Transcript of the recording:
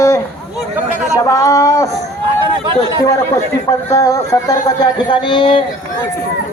शबास. कुस्तीवर कुस्ती पंच सतर्क त्या ठिकाणी.